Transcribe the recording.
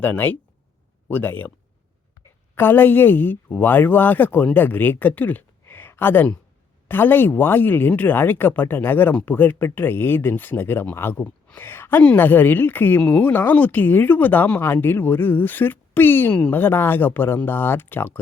சிந்தனை உதயம். கலையை வாழ்வாக கொண்ட கிரேக்கத்தில் அதன் தலை வாயில் என்று அழைக்கப்பட்ட நகரம் புகழ்பெற்ற ஏதென்ஸ் நகரம் ஆகும். அந்நகரில் கிமு 470ஆம் ஆண்டில் ஒரு சிற்பியின் மகனாக பிறந்தார்.